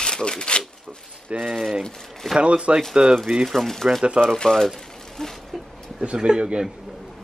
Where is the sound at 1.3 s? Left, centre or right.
Right.